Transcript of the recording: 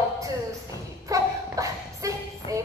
2, 3, 4, 5, 6, 7.